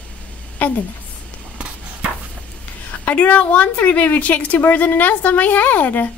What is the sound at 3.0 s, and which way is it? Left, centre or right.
A woman's voice, left.